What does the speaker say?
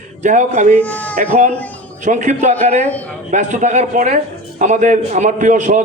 যাই হোক, আমি এখন সংক্ষিপ্ত আকারে ব্যস্ত থাকার পরে আমার প্রিয়।